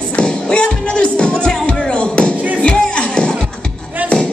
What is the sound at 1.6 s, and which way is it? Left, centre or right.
Music, left.